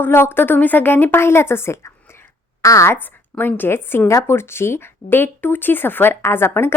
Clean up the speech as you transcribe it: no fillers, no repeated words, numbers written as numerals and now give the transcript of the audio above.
Vlog तर तुम्ही सगळ्यांनी पाहिलाच असेल. आज म्हणजेच सिंगापूरची डे 2ची सफर आज आपण.